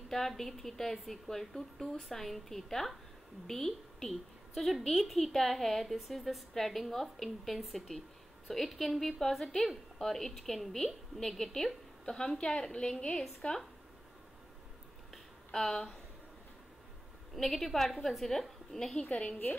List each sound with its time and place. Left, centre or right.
0.4 s a woman's voice: centre
13.4 s speech: left
15.5 s a woman's voice: centre
17.4 s a woman's voice: centre
19.0 s a woman's voice: left